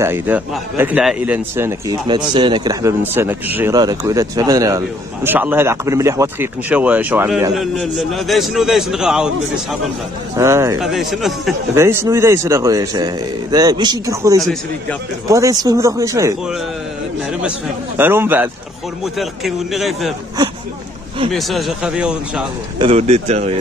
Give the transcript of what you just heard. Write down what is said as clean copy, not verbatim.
Saɛida. Ak lɛaila-nsen, ak aytma-tsen, ak leḥbab-nsen, ak ljiran, ak winat, tfehmed? In ca Allah ad ɛeqben mliḥ, wa txeyqen ca wa ɛemmi. La, la, la, la, daysen u daysen ɣa ɛawed, ma di ṣḥab lxir. Hay. Daysen. Daysen u daysen a xuya Cahid. Maci rxu daysen. Wa daysen tfehmed a xuya Cahid? Nehra ma sfehmed. Anu mbeɛd. Rxu lmutaleqqi d wenni ɣa yefhem. Message qa ad yaweḍ in ca Allah. D wenni a xuya.